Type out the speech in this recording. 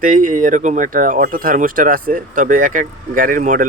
এরকম একটা auto thermostat আছে, তবে এক এক গাড়ির মডেল।